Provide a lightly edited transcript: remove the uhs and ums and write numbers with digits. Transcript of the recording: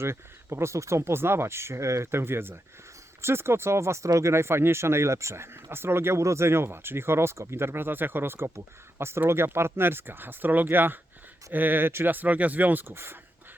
Po prostu chcą poznawać tę wiedzę. Wszystko, co w astrologii najfajniejsze, najlepsze. Astrologia urodzeniowa, czyli horoskop, interpretacja horoskopu. Astrologia partnerska, astrologia, czyli astrologia związków.